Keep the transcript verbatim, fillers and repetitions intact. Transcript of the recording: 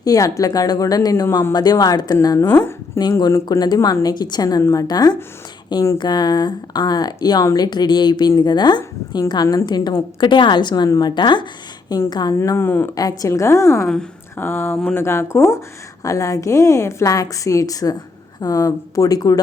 ఈ అట్ల కాడ కూడా నేను మా అమ్మదే వాడుతున్నాను. నేను కొనుక్కున్నది మా అన్నయ్యకి ఇచ్చాను అనమాట. ఇంకా ఈ ఆమ్లెట్ రెడీ అయిపోయింది కదా, ఇంకా అన్నం తినటం ఒక్కటే ఆలస్యం అనమాట. ఇంకా అన్నము యాక్చువల్గా మునగాకు అలాగే ఫ్లాక్స్ సీడ్స్ పొడి కూడా.